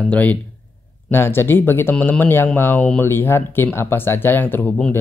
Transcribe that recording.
Android. Nah, jadi bagi teman-teman yang mau melihat game apa saja yang terhubung